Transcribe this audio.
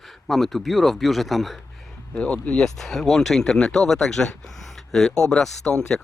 Mamy tu biuro, w biurze tam jest łącze internetowe, także obraz stąd, jak